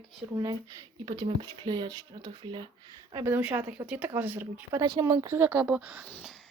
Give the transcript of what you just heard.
Jakiś runek i potem ją przyklejać na to chwilę. A ja będę musiała takiego TikToka zrobić. Wpadajcie na mojego TikToka, bo.